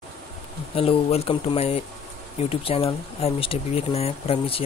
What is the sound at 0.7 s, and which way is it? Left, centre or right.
Speech, left.